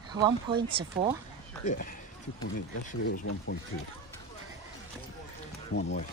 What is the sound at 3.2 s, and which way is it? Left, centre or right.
Speech, left.